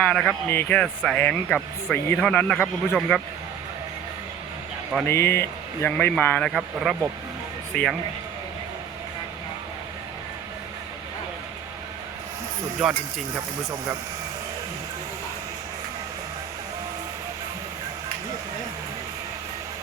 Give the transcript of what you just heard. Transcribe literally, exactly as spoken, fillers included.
นะครับ มีแค่แสงกับสีเท่านั้นนะครับคุณผู้ชมครับ ตอนนี้ยังไม่มานะครับ ระบบเสียง สุดยอดจริง ๆ ครับคุณผู้ชมครับ